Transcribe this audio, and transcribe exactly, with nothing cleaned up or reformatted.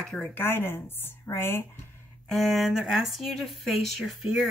Accurate guidance, right? And they're asking you to face your fear.